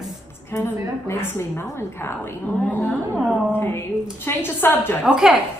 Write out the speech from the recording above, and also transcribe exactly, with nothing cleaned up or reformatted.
It kind of makes me melancholy. I know. Okay, change the subject. Okay.